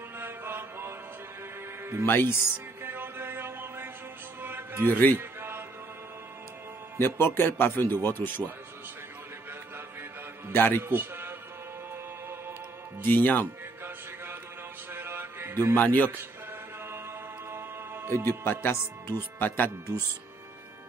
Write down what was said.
Du maïs, du riz, n'importe quel parfum de votre choix, d'haricots, d'igname, de manioc et de patates douces.